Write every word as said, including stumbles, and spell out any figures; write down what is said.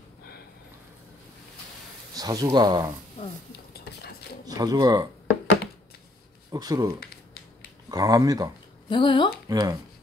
사주가, 사주가 억수로 강합니다. 내가요? 예.